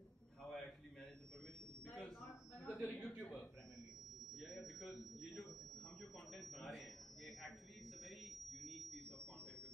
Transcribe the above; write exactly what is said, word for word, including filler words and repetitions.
How I actually manage the permissions? Because By not, by not Because you're a YouTuber primarily. Yeah, yeah, because ये जो हम जो content बना रहे हैं, ये actually it's a very unique piece of content.